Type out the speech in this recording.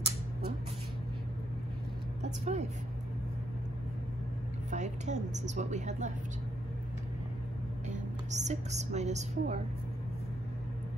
Well, that's 5. 5 tens is what we had left. And 6 minus 4